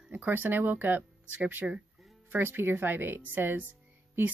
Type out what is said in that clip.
Of course, when I woke up, scripture, 1 Peter 5:8 says, "Be